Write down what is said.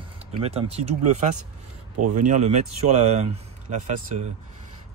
De mettre un petit double face pour venir le mettre sur la face.